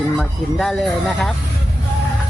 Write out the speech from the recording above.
มากินได้เลยนะครับ